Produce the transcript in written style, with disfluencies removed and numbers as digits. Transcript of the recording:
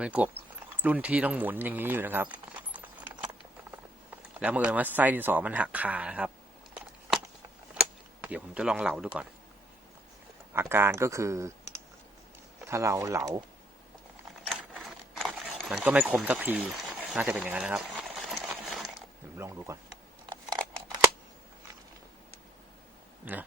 เป็นกบ รุ่นที่ต้องหมุนอย่างนี้อยู่นะครับ แล้วบังเอิญว่าไส้ดินสอมันหักคานะครับ เดี๋ยวผมจะลองเหลาดูก่อน อาการก็คือ ถ้าเราเหลา มันก็ไม่คมสักที น่าจะเป็นอย่างนั้นนะครับ ผมลองดูก่อน นะ